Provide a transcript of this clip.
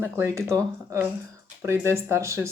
Наклейки то прийде старший.